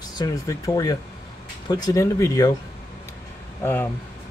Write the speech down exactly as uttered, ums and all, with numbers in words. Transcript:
As soon as Victoria puts it in the video. Um,